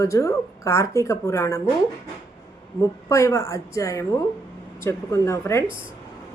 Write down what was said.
రోజు కార్తీక పురాణము 30వ అధ్యాయము చెప్పుకుందాం ఫ్రెండ్స్.